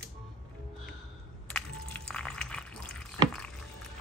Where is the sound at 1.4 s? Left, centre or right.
Centre.